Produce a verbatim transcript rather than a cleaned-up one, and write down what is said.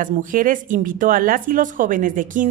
Las mujeres invitó a las y los jóvenes de quince.